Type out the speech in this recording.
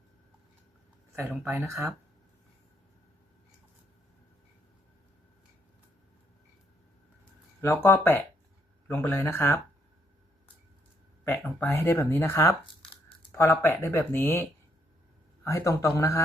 ใส่ลงไปนะครับ แล้วก็แปะ ลงไปเลยนะครับ แปะลงไปให้ได้แบบนี้นะครับ พอเราแปะได้แบบนี้ เอาให้ตรงๆนะครับ